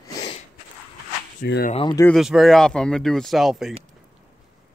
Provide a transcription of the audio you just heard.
Yeah, I don't do this very often. I'm going to do a selfie.